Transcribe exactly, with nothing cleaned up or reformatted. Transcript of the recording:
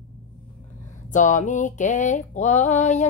Cho mi kế qua.